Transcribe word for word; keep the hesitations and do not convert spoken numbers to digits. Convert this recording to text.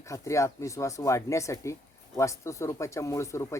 खात्री, आत्मविश्वास वाढण्यासाठी वास्तव स्वरूपाच्या मूळ स्वरूपाच्या.